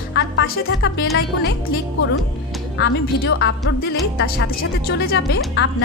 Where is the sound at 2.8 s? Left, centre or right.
Left.